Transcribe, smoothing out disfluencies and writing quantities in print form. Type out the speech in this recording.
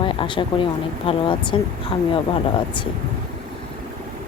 আশা করি অনেক ভালো আছেন, আমিও ভালো আছি।